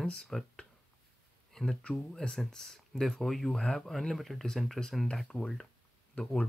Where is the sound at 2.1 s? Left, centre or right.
Centre.